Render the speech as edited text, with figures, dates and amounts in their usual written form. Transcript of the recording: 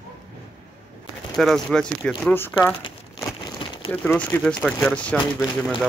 Teraz wleci pietruszka. Pietruszki też tak garściami będziemy dawać.